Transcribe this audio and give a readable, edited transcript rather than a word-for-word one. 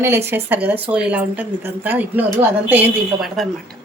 చేస్తారు కదా, సో ఇలా ఉంటుంది ఇదంతా. ఇగ్నోరు, అదంతా ఏం దీంట్లో పడదనమాట.